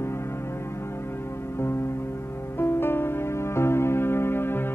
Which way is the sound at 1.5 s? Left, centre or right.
Left.